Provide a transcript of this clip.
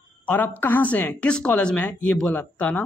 और आप कहाँ से हैं, किस कॉलेज में हैं, ये बताना।